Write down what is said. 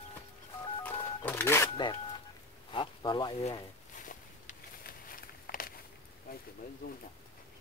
Con nước đẹp. Hả? Toàn loại như này. Đây chỉ mới run à.